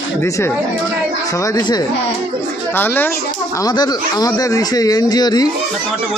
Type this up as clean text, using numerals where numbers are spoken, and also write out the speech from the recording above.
দিছে, সবাই দিছে। তাহলে আমাদের ইসে এনজিওরই।